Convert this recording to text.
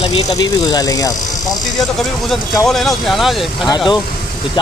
मतलब ये कभी भी घुसा लेंगे आप। पावती दिया तो कभी भी घुसा, चावल है ना उसमें, अनाज है खाने का। हाँ तो।